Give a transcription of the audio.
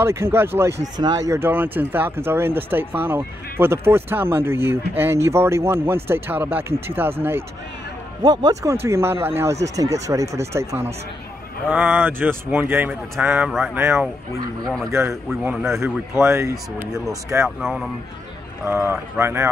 Congratulations tonight. Your Darlington Falcons are in the state final for the fourth time under you, and you've already won one state title back in 2008. What's going through your mind right now as this team gets ready for the state finals? Just one game at a time. Right now, we want to go. We want to know who we play so we can get a little scouting on them. Right now,